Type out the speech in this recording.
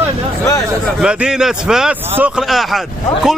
مدينة فاس، سوق الأحد. كل.